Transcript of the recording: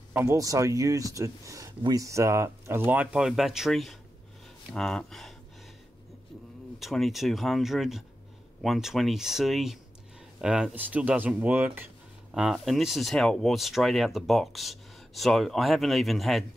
I've also used it with a LiPo battery, 2200, 120C. It still doesn't work. And this is how it was straight out the box. So I haven't even had